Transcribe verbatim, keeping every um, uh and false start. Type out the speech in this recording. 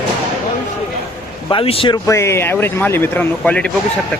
बावीसशे रुपये ॲव्हरेज माल आहे मित्रांनो. क्वालिटी बघू शकता.